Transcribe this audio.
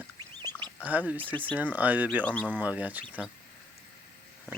Her bir sesinin ayrı bir anlamı var gerçekten.